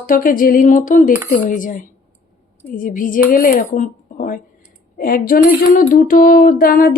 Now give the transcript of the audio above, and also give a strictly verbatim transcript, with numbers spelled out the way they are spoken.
থকথকে জেলির মতন দেখতে হয়ে যায়। এই যে ভিজে গেলে এরকম হয়। একজনের জন্য দুটো দানা।